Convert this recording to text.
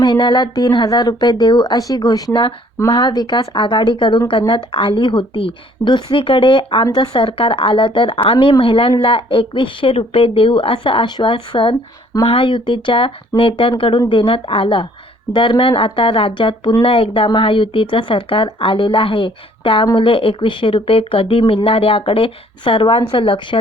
महिन्याला 3000 रुपये देऊ अशी घोषणा महाविकास आघाडीकडून करण्यात आली होती. दुसरीकडे आमचं सरकार आलं तर आम्ही महिलांना 2100 रुपये देऊ असं आश्वासन महायुतीच्या नेत्यांकडून देण्यात आलं. दरम्यान आता राज्यात पुन्हा एकदा महायुतीचं सरकार आलेलं आहे. त्यामुळे 2100 रुपये कधी मिळणार याकडे सर्वांचं लक्ष.